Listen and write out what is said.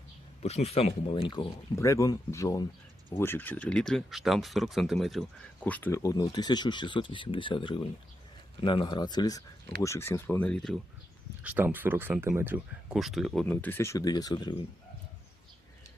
Почну з самого маленького. Брегон Джон. Горщик 4 літри, штамб 40 см, коштує 1680 гривень. Нано Грациліс, горщик 7,5 літрів, штамб 40 см, коштує 1900 гривень.